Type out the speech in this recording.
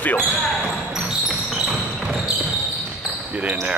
Steal. Get in there.